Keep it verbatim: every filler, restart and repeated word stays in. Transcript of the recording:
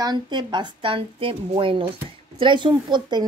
Bastante, bastante buenos. Traes un potencial.